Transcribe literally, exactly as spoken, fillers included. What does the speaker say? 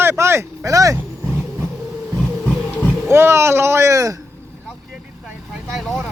ไปไปเลย ว้าลอยเออ เราเคลียร์ดินใส่ใส่ใต้ล้อนะ